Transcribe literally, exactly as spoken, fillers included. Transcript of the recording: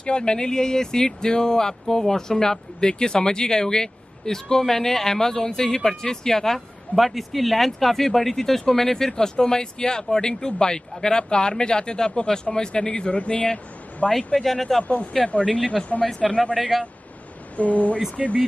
उसके बाद मैंने लिया ये सीट जो आपको वॉशरूम में आप देख के समझ ही गए होंगे। इसको मैंने अमेज़ोन से ही परचेज़ किया था, बट इसकी लेंथ काफ़ी बड़ी थी तो इसको मैंने फिर कस्टमाइज़ किया according to bike. अगर आप कार में जाते हो तो आपको कस्टमाइज़ करने की ज़रूरत नहीं है, बाइक पे जाना है तो आपको उसके अकॉर्डिंगली कस्टमाइज़ करना पड़ेगा। तो इसके बीच।